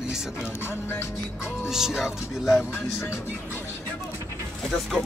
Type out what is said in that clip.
Instagram. This shit have to be live on Instagram. I just got